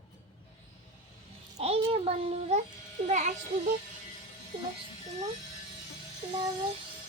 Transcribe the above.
এই যে বন্ধুরা, আসলে।